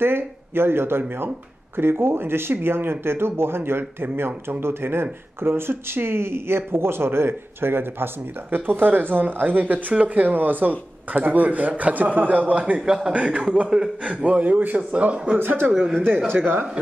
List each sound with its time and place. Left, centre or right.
0.0 s a man's voice: right
12.8 s speech: centre
13.1 s a man's voice: right
15.3 s speech: right
15.7 s speech: centre